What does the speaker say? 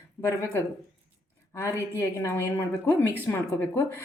ಬರಬೇಕದು. ಆ ರೀತಿಯಾಗಿ ನಾವು ಏನು ಮಾಡಬೇಕು, ಮಿಕ್ಸ್ ಮಾಡ್ಕೋಬೇಕು.